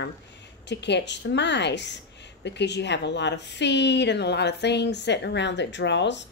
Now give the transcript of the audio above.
To catch the mice, because you have a lot of feed and a lot of things sitting around that draws.